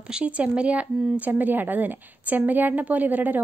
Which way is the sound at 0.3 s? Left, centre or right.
Right.